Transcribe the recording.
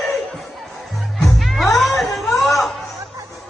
હા, જગો.